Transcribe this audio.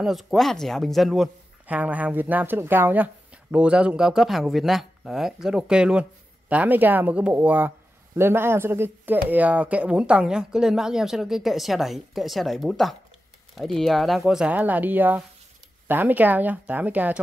Nó quá hạt rẻ bình dân luôn. Hàng là hàng Việt Nam chất lượng cao nhá. Đồ gia dụng cao cấp, hàng của Việt Nam. Đấy, rất ok luôn. 80k một cái bộ. Lên mã em sẽ là cái kệ 4 tầng nhá. Cứ lên mã cho em sẽ là cái kệ xe đẩy 4 tầng. Đấy thì đang có giá là đi 80k nhá, 80k cho.